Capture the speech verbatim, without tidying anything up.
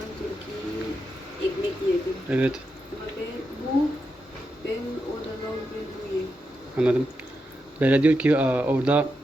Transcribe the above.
Türkiye ekmek yedim. Evet. Ama ben bu ben o da ben bu yedim. Anladım. Bella diyor ki "Aa, orada.